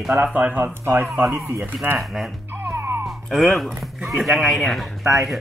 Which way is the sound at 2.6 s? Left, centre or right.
Right.